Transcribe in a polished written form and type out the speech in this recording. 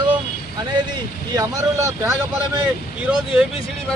అనేది ఈ అమరుల త్యాగ ఫలమే ఈరోజు ABCD.